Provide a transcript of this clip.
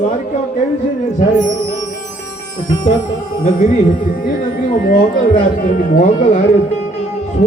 દ્વારકા કેવી છે ને સાહેબ, ભૂતાન નગરી હતી. એ નગરીમાં મોગલ રાજ કરી. મોગલ હારે.